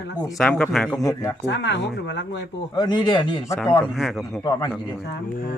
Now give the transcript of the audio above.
3 กับ 5 กับ 6 ปู 3 5 6 หรือว่าหลักหน่วยปู เออ นี่เด้ นี่ 3 กับ 5 กับ 6 ต่อมานี่เด้ หลักหน่วย 3 5